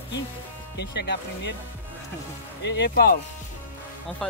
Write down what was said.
Aqui, quem chegar primeiro. Ei, Paulo. Vamos fazer.